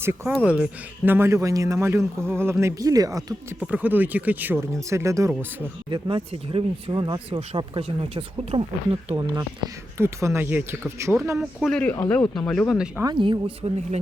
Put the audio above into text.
Цікавили, намальовані на малюнку головне білі, а тут типу приходили тільки чорні. Це для дорослих. 15 гривень всього-навсього шапка жіноча з хутром однотонна. Тут вона є тільки в чорному кольорі, але от намальовано. А, ні, ось вони, глянь.